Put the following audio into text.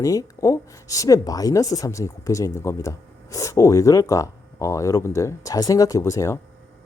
10의 마이너스 3승이 곱해져 있는 겁니다. 왜 그럴까? 여러분들 잘 생각해 보세요.